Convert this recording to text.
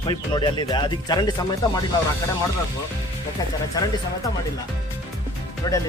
Pipe ನೋಡಿ ಅಲ್ಲಿದೆ. ಅದಕ್ಕೆ ಚರಂಡಿ ಸಮೇತ ಮಾಡಿಲ್ಲ ಅವ್ರು. ಆ ಕಡೆ ಮಾಡಬೇಕು ಲೆಕ್ಕಾಚಾರ, ಚರಂಡಿ ಸಮೇತ ಮಾಡಿಲ್ಲ ನೋಡಿ ಅಲ್ಲಿ.